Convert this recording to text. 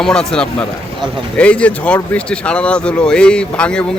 কেমন আছেন আপনারা? এই যে ঝড় বৃষ্টি সারা রাত হলো, এই ভাঙে ভুঙে।